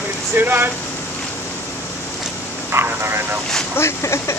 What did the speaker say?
Suit on? No, not right now.